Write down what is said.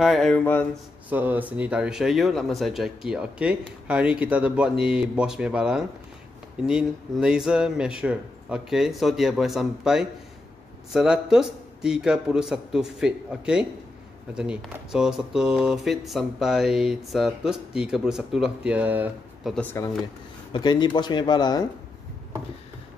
Hi everyone, so sini dari Share You, nama saya Jackie, okay. Hari ni kita ada buat ni Bosch punya barang. Ini laser measure, okay. So dia boleh sampai 131 feet, okay. Macam ni. So 1 feet sampai 131 lah dia total sekarang ni. Okay, ini Bosch punya barang.